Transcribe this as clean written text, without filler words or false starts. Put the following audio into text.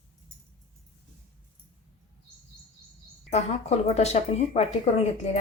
पहा, खोलगट अशी आपण ही वाटी करून घेतलेली.